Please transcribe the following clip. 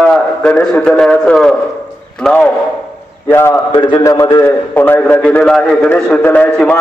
गणेश विद्यालयाचं नाव या बीड जिल्ह्यामध्ये पुन्हा एकदा गेलेलं आहे. गणेश विद्यालयाची मान.